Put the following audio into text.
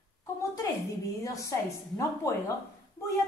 Como 3 dividido 6 no puedo, voy a